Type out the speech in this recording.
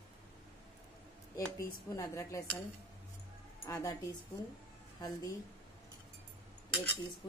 1 teaspoon अदरक लहसुन, आधा टीस्पून हल्दी, 1 टीस्पून।